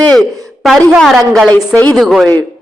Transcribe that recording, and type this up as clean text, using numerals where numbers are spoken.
பரிகாரங்களை செய்து கொள்.